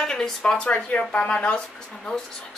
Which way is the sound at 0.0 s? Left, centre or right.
Centre.